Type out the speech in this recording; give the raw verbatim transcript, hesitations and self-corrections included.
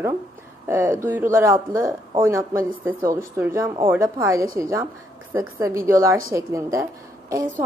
E, Duyurular adlı oynatma listesi oluşturacağım. Orada paylaşacağım. Kısa kısa videolar şeklinde. En son